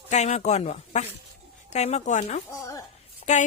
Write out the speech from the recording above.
ไก่มาก่อนบ่ปะ ไก่มาก่อนเอ้า ไก่